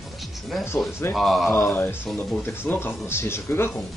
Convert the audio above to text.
形ですよね。そうですね。はい。そんなボルテックスの新色が今